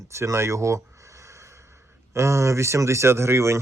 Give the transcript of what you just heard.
Ціна його 80 гривень.